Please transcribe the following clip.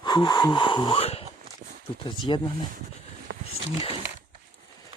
Фу-фу-фу. Тут з'єднане сніг.